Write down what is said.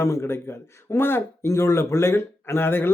கிடைக்காது. உண்மைதான். இங்கே உள்ள பிள்ளைகள் அனாதைகள்.